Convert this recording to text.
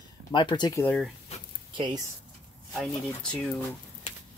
My particular case, I needed to